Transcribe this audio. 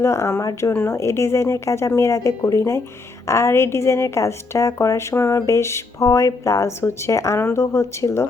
আমার জন্য। এই ডিজাইনের কাজ আমি এর আগে করি নাই, আর এই ডিজাইনের কাজটা করার সময় আমার বেশ ভয় প্লাস হচ্ছে আনন্দ হচ্ছিল।